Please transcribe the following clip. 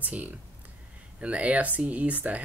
In the AFC East, I